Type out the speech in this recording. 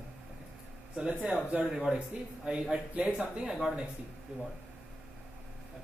Okay. So let's say I observed reward xt. I played something, I got an xt reward.